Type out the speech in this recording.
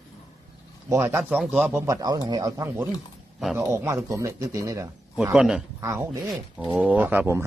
บอกให้ตัดสองตัวผมปัดเอาให้เอาทั้งบนมันก็ออกมาตรงๆเนี่ยจริงๆนี่แหละ หมดก้อนน่ะ 56เด้ โอ้ครับผม